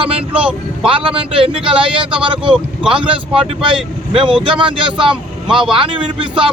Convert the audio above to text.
Parliament ఎన్నికలు అయ్యేంత వరకు కాంగ్రెస్ పార్టీపై మేము ఉద్యమం చేస్తాం, మా వాణి వినిపిస్తాం.